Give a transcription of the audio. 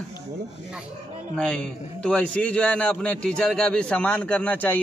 नहीं। तो ऐसे ही जो है ना अपने टीचर का भी सम्मान करना चाहिए।